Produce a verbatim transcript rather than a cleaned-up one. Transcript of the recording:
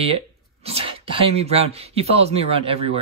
Dyami Brown, he follows me around everywhere.